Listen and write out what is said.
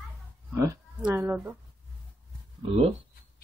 ¿Eh? No, los dos. ¿Los dos?